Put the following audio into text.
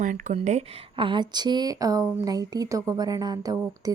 ಮಾಡಿಕೊಂಡೆ. ಆಚೆ ನೈಟಿ ತೊಗೊಬರೋಣ ಅಂತ ಹೋಗ್ತಿದ್ದೆ.